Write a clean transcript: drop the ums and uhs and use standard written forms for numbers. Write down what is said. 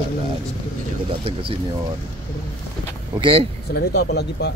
Kita datang ke senior. Oke? Selain itu apalagi Pak?